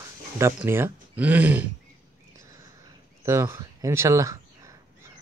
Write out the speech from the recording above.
ডাপনিয়া। তো ইনশাল্লাহ।